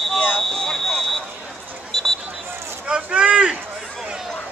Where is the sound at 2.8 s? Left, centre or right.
Right.